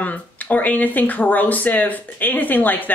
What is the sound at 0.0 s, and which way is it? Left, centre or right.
Speech, left.